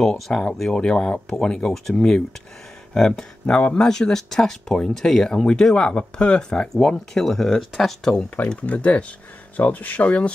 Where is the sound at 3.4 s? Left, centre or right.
Left.